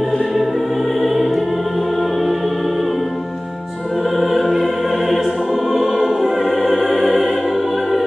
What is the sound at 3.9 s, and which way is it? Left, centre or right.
Music, centre.